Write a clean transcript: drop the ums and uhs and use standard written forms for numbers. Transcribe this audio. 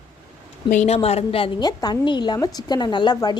மெயினாக மறந்துடாதீங்க. தண்ணி இல்லாமல் சிக்கனை நல்லா வடி.